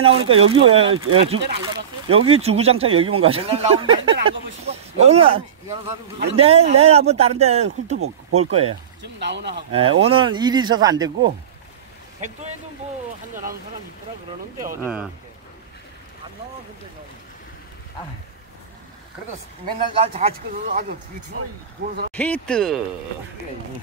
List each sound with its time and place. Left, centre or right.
0.0 s speech: centre
8.0 s speech: right
8.5 s speech: right
9.2 s speech: right
9.7 s speech: centre
14.8 s speech: centre
20.0 s speech: right
22.1 s speech: centre